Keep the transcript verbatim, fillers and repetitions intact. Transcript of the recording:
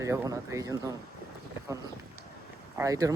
যাব না। তো এই জন্য এখন আড়াইটার।